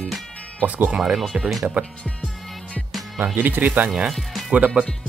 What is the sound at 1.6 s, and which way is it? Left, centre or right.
Speech, right.